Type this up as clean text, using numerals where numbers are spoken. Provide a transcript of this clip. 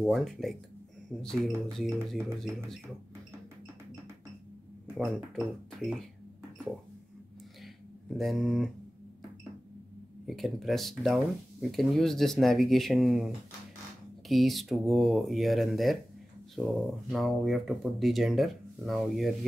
Want, like 0 0 0 0 0 1 2 3 4. Then you can press down. You can use this navigation keys to go here and there. So now we have to put the gender. Now here.